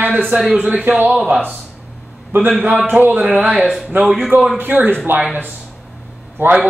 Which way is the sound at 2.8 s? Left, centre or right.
Right.